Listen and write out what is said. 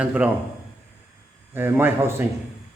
And brown. My housing.